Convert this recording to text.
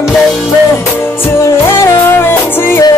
Remember to let her into your